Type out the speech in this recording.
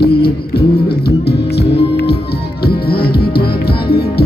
ফুল ফুটেছে। উথালি পাথালি।